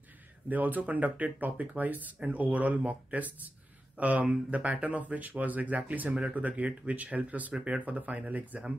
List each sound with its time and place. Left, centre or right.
0.5 s speech: right